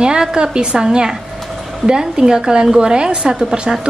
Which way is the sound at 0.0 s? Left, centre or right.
Centre.